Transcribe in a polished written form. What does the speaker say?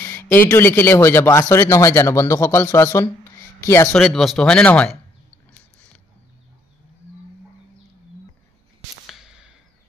এইটো লিখিলে হৈ যাব। আচৰিত নহয় জানো বন্ধুসকল? চোৱাচোন কি আচৰিত বস্তু, হয়নে নহয়?